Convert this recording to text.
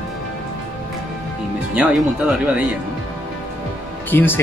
Y me soñaba yo montado arriba de ella, ¿no? 15